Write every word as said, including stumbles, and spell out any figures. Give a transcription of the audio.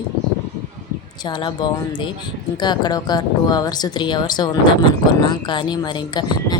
చాలా బాగుంది. ఇంకా అక్కడ ఒక two hours three hours ఉందాం అనుకున్నాం, కానీ మరి ఇంకా.